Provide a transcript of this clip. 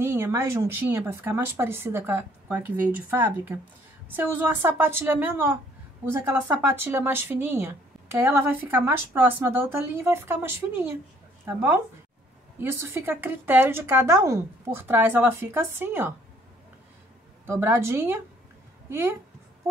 Mais juntinha, para ficar mais parecida com a que veio de fábrica, você usa uma sapatilha menor. Usa aquela sapatilha mais fininha, que aí ela vai ficar mais próxima da outra linha e vai ficar mais fininha, tá bom? Isso fica a critério de cada um. Por trás ela fica assim, ó, dobradinha, e por